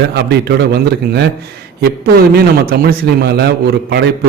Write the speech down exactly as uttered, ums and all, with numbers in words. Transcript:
அப்டேட்டோட வந்திருக்குங்க. எப்போதுமே நம்ம தமிழ் சினிமாவில் ஒரு படைப்பு.